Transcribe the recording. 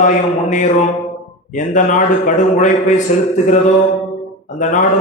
முன்னேறும். எந்த நாடு கடும் உழைப்பை செலுத்துகிறதோ அந்த நாடு.